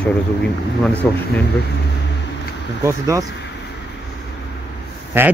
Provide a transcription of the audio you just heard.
Oder so, wie man das auch nennen will. Was kostet das? Hä?